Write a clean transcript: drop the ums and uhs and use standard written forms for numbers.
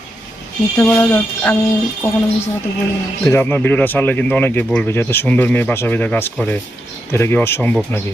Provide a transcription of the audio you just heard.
মিথ্যা বলা দরকার, আমি কখনো মিথ্যা কথা বলি না। তো যে আপনার ভিডিওটা ছাড়লে কিন্তু অনেকে বলবে যে এত সুন্দর মেয়ে বাসা বেঁধে কাজ করে, তো এটা কি অসম্ভব নাকি?